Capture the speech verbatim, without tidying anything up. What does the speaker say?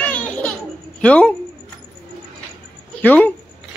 क्यों क्यों?